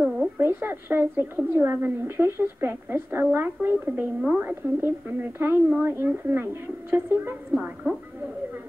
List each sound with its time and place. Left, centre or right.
0.4 s a woman's voice: right